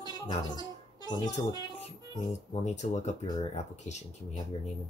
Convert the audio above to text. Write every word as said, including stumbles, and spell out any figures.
Now then, we'll need to look. We'll need to look up your application. Can we have your name and